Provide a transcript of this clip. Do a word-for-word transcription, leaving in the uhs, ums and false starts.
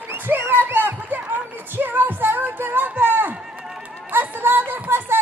چی وبه خودی عمری چی و سروک وبه. اصلا.